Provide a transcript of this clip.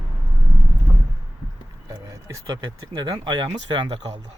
Evet, istop ettik. Neden? Ayağımız frende kaldı.